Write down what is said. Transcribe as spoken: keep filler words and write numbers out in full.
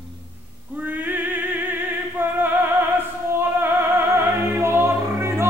Qui presso a lei.